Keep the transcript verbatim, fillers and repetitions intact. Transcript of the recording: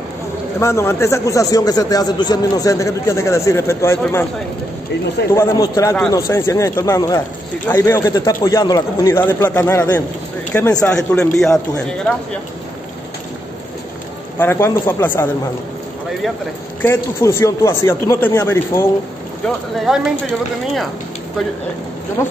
Hermano, ante esa acusación que se te hace, tú siendo inocente, ¿qué tú tienes que decir respecto a esto, hermano? Inocente. Tú vas a demostrar tu inocencia en esto, hermano. Ahí veo que te está apoyando la comunidad de Platanar adentro. Sí. ¿Qué mensaje tú le envías a tu gente? Gracias. ¿Para cuándo fue aplazada, hermano? Para el día tres. ¿Qué tu función tú hacías? ¿Tú no tenías Verifone? Yo, legalmente yo lo tenía. Pero yo, eh, yo no